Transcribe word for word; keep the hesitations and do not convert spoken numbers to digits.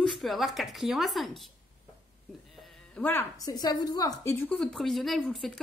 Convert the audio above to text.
Je peux avoir quatre clients à cinq. Euh, voilà, c'est à vous de voir. Et du coup, votre prévisionnel, vous le faites.